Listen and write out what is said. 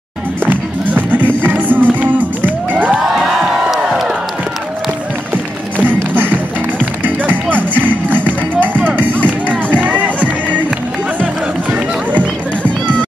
Guess what? It's over.